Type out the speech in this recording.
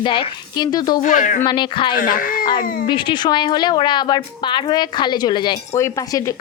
দেয়, কিন্তু তবুও মানে খায় না। আর বৃষ্টির সময় হলে ওরা আবার পার হয়ে খালে চলে যায়, ওই পাশের।